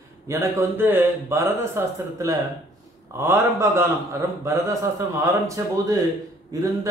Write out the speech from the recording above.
எனக்கு வந்து பரத சாஸ்திரத்தில் ஆரம்ப காலம், பரத சாஸ்திரம் ஆரம்பித்த போது இருந்த